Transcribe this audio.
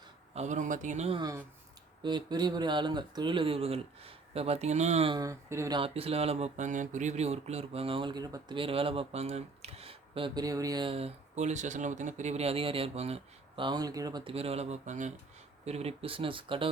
அப்புறம் பார்த்திங்கன்னா பெரிய பெரிய ஆளுங்க, தொழிலதிபர்கள். இப்போ பார்த்திங்கன்னா பெரிய பெரிய ஆஃபீஸில் வேலை பார்ப்பாங்க, பெரிய பெரிய ஒர்க்கில் இருப்பாங்க. அவங்களுக்கு கீழே 10 பேர் வேலை பார்ப்பாங்க. இப்போ பெரிய பெரிய போலீஸ் ஸ்டேஷனில் பார்த்திங்கன்னா பெரிய பெரிய அதிகாரியாக இருப்பாங்க. இப்போ அவங்களுக்கு கீழே 10 பேர் வேலை பார்ப்பாங்க. பெரிய பெரிய பிஸ்னஸ் கடை.